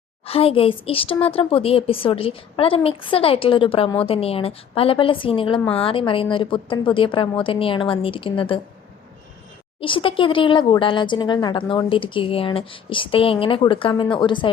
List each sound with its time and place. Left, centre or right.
0.3 s a woman's voice: left
9.8 s a woman's voice: left